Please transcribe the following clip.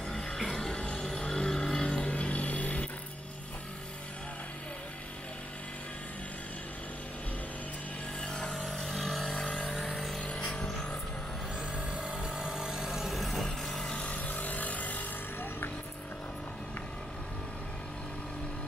(no speech)